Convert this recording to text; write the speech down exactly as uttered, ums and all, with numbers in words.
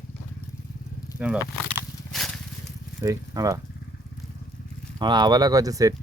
ഇതുണ്ടോ? ഏയ്, ആടാ, നമ്മൾ അവലൊക്കെ വെച്ച് സെറ്റ്.